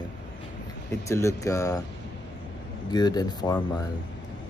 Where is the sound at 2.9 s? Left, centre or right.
Centre.